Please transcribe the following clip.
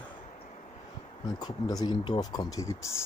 Mal gucken, dass ich in ein Dorf komme. Hier gibt es